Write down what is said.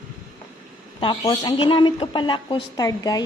Tapos, ang ginamit ko pala custard, guys.